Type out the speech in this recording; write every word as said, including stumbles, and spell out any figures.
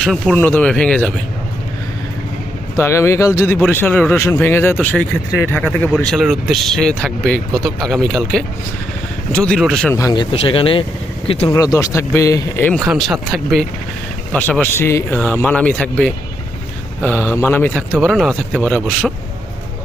পূর্ণদমে ভেঙে যাবে। তো আগামীকাল যদি বরিশালের রোটেশন ভেঙে যায়, তো সেই ক্ষেত্রে ঢাকা থেকে বরিশালের উদ্দেশ্যে থাকবে গত আগামীকালকে যদি রোটেশন ভাঙে, তো সেখানে কীর্তনখোলা দশ থাকবে, এম খান সাত থাকবে, পাশাপাশি মানামি থাকবে। মানামি থাকতে পারে, নাও থাকতে পারে অবশ্য।